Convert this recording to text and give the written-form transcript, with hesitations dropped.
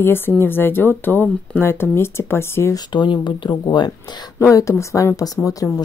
Если не взойдет, то на этом месте посею что-нибудь другое. Но это мы с вами посмотрим.